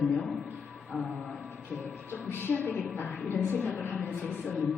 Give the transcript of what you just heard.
이렇게 조금 쉬어야 되겠다 이런 생각을 하면서 있었는데.